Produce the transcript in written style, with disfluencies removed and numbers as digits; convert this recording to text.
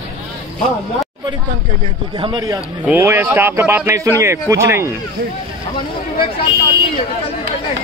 हाँ, बड़ी तंग कैले कि हमारी आदमी। कोई स्टाफ का बात नहीं सुनिए, कुछ नहीं।